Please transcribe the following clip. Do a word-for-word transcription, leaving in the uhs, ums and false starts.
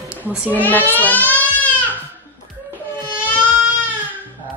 We'll see you in the next one.